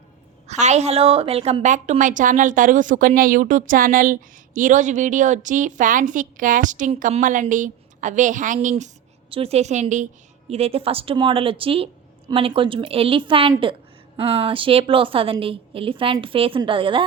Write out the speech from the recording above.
Hi hello, welcome back to my channel Tarugu Sukanya YouTube channel. ఈరోజు video వచ్చి fancy casting కమ్మలండి. అవే hangings చూసేసేయండి. ఇదైతే first model వచ్చి మనకి కొంచెం ఎలిఫెంట్ షేప్లో వస్తుందండి. ఎలిఫెంట్ ఫేస్ ఉంటుంది కదా.